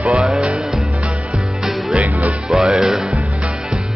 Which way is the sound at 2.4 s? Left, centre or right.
Centre.